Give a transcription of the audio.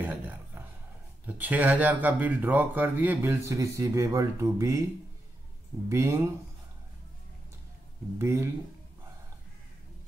का। तो 6,000 का बिल ड्रॉ कर दिए, bills receivable to be being bill।